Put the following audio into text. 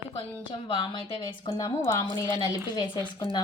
కొంచెం వాము అయితే వేసుకుందాము. వాముని ఇలా నలిపి వేసేసుకుందాము.